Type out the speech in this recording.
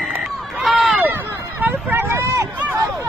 Go! Go for it!